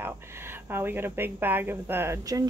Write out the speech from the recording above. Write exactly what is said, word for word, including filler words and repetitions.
Uh, we got a big bag of the ginger.